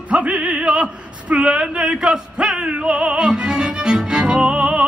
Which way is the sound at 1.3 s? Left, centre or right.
Right.